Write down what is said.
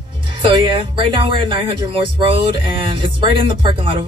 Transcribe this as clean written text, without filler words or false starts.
So yeah, right now we're at 900 Morse Road, and it's right in the parking lot of